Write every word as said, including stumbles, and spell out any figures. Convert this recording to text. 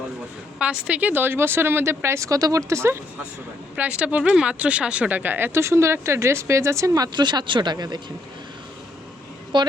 পাঁচ থেকে দশ বছরের মধ্যে। প্রাইস কত পড়তেছে? প্রাইসটা পড়বে মাত্র সাতশো টাকা। এত সুন্দর একটা ড্রেস পেয়ে যাচ্ছেন মাত্র সাতশো টাকা। দেখেন। পরে।